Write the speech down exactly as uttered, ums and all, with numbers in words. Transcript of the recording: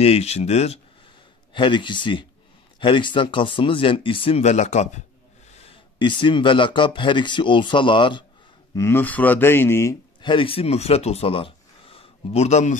İçindir? Her ikisi. Her ikisinden kastımız yani isim ve lakap. İsim ve lakap her ikisi olsalar, müfredeyni, her ikisi müfret olsalar. Burada.